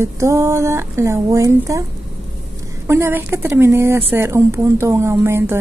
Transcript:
Toda la vuelta. Una vez que terminé de hacer un punto, un aumento.